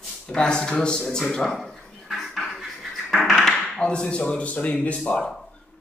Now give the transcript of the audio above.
Capacitors, etc. All these things you are going to study in this part.